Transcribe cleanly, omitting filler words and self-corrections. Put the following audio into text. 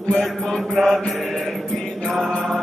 Cuerpo fraternidad.